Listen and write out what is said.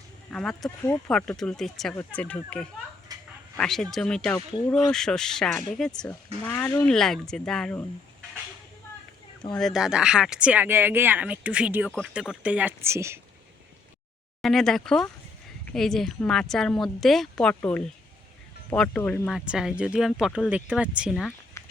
আমার তো খুব ফটো তুলতে ইচ্ছা করছে ঢুকে। পাশের জমিটাও পুরো সর্ষা, দেখেছো? দারুণ লাগছে, দারুণ। তোমাদের দাদা হাঁটছে আগে আগে, আর আমি একটু ভিডিও করতে করতে যাচ্ছি। এখানে দেখো, এই যে মাচার মধ্যে পটল, পটল মাচায়, যদিও আমি পটল দেখতে পাচ্ছি না।